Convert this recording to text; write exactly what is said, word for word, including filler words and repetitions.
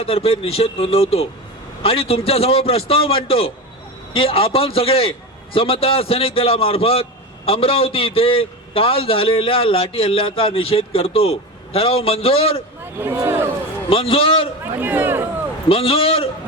तर्फे निषेध नोंदवतो आणि तुमच्यासमोर प्रस्ताव मांडतो की आपण सगळे समता सैनिक दलामार्फत अमरावती इथे काल झालेल्या लाठी हल्ल्याचा निषेध करतो. ठराव मंजूर, मंजूर, मंजूर.